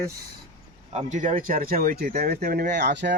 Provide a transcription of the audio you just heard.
आमची ज्यावेळेस चर्चा व्हायची त्यावेळेस ते म्हणे, मी अशा.